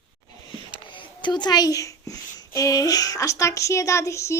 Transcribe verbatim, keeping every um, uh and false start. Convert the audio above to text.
Tutaj y, aż tak się nad